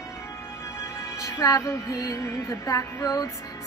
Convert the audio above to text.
Traveling the back roads,